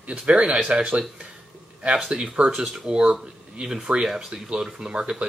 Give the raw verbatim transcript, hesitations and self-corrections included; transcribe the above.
It's very nice, actually. Apps that you've purchased or even free apps that you've loaded from the marketplace.